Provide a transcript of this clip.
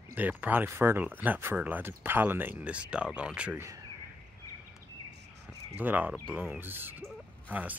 They're probably fertilizing, not fertilizing, pollinating this doggone tree. Look at all the blooms. It's honestly.